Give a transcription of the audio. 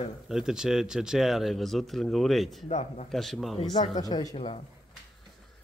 Uite ce are, ai văzut lângă urechi. Da, da. Ca și mama sa. Exact Așa e și la.